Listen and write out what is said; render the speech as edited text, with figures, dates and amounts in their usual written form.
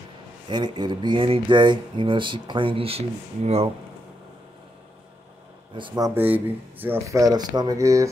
And it'll be any day. You know, she clingy. She, you know. That's my baby. See how fat her stomach is?